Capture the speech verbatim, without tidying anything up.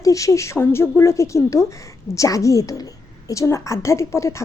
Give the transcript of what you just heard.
সেই সংযোগগুলোকে কিন্তু জাগিয়ে তোলে। এজন্য আধ্যাত্মিক পথে।